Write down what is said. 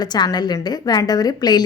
ചാനലിലുണ്ട്. വേണ്ടവർ പ്ലേ.